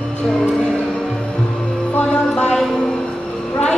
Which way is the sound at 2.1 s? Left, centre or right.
Left.